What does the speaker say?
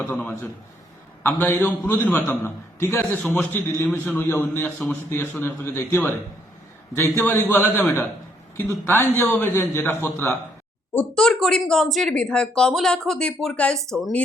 পারতাম না মানুষের। আমরা এরকম কোনোদিন পারতাম না। ঠিক আছে, সমষ্টি ডিলিমিটেশন হইয়া অন্য এক সমষ্টিতে একশো এক থেকে যাইতে পারে, এগুলো আলাদা ম্যাটার। কিন্তু তাই যেভাবে যেটা খতরা। উত্তর করিমগঞ্জের বিধায়ক কমলাক্ষ দে পুরকায়স্থ।